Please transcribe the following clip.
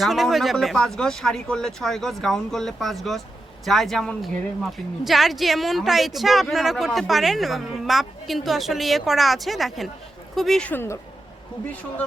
হয়ে যাবে। 5 গজ, শাড়ি করলে 6 গজ, গাউন করলে 5 গজ, যাই যেমন ঘেরের মাপের নিবে। যার যেমনটা ইচ্ছা আপনারা করতে পারেন। মাপ কিন্তু আসলে ইয়ে করা আছে, দেখেন খুবই সুন্দর, খুবই সুন্দর।